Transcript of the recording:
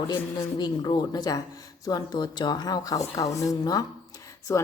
เด่น1วิ่งรูดเนาะจ้ะส่วนตัวเจาะเฮาเขา91เนาะ ส่วน